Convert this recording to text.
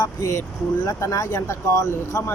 เพจคุณรัตนยันตกรหรือเข้ามา